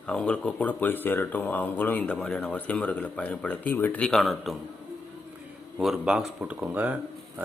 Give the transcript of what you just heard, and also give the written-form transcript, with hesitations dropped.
அவங்களுக்கு கூட போய் சேரட்டும். அவங்களும் இந்த மாதிரியான வசியமுறைகளை பயன்படுத்தி வெற்றி காணட்டும். ஒரு பாக்ஸ் போட்டுக்கோங்க.